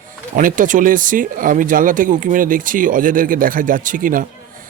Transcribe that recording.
অনেকটা চলে এসেছি। আমি জানলা থেকে উঁকি মেরে দেখছি অজয়দেরকে দেখা যাচ্ছে কি না।